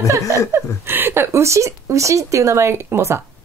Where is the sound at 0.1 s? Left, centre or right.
Right.